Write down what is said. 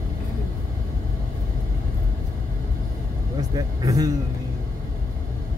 What's that?